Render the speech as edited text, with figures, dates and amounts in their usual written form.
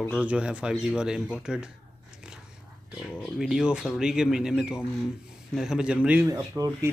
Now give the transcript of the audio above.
Router जो है 5G वाले इम्पोर्टेड। तो वीडियो फरवरी के महीने में तो हम मेरे ख्याल में जनवरी में अपलोड की।